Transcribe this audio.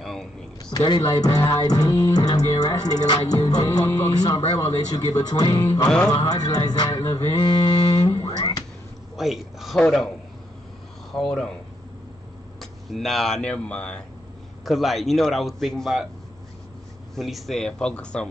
Own niggas. Dirty like bad hygiene, and I'm getting racks, nigga, like Eugene. Focus on bread, won't let you get between. Huh? My heart like Zach LaVine. Wait, hold on. Hold on. Nah, never mind. Cause like, you know what I was thinking about when he said focus on